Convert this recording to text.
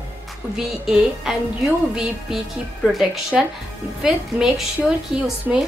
UVA and UVB की protection with make sure कि उसमें।